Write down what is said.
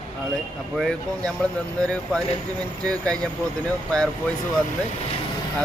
ആള്. അപ്പോഴേക്കും നമ്മൾ നിന്നൊരു 15 മിനിറ്റ് കഴിഞ്ഞപ്പോഴത്തേന് ഫയർഫോഴ്സ് വന്ന്.